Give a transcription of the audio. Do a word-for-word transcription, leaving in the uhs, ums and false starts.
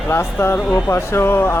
রাস্তার ও পাশেও।